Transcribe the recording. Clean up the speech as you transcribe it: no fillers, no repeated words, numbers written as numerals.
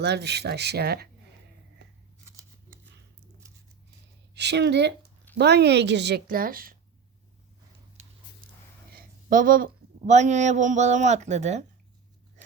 Düştü aşağı. Şimdi banyoya girecekler. Baba banyoya bombalama atladı.